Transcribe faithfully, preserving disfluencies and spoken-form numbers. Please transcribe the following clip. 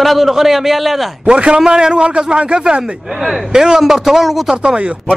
Uu noqonaya miyaa leedahay? War kalamaanay, anigu halkaas waxaan ka fahmay in lambar toban lagu tartamayo.